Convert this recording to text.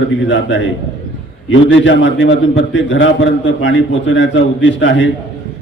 दिली जात आहे. योजनेच्या माध्यमातून प्रत्येक घरापर्यंत पाणी पोहोचवण्याचा उद्दिष्ट आहे.